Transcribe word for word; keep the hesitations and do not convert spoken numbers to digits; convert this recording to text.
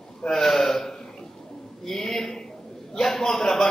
Uh, e, e a contrabanda.